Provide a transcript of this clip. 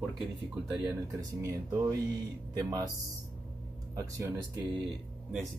Porque dificultarían el crecimiento y demás acciones que necesitamos.